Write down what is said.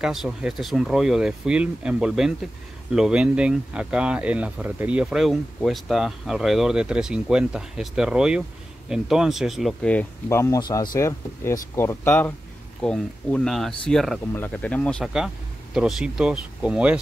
Caso, este es un rollo de film envolvente, lo venden acá en la ferretería Freund, cuesta alrededor de $3.50 este rollo. Entonces lo que vamos a hacer es cortar con una sierra como la que tenemos acá, trocitos como este.